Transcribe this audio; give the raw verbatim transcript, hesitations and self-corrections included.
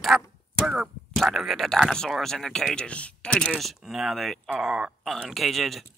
Trying to get the dinosaurs in the cages. Cages. Now they are uncaged.